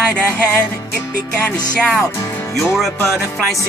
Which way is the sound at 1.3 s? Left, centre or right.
Centre.